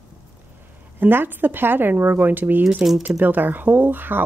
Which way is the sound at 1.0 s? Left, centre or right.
Right.